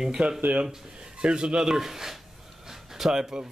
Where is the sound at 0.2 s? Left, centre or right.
Right.